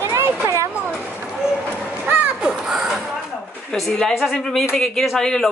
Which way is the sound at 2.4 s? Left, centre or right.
Centre.